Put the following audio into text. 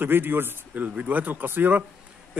videos، الفيديوهات القصيرة.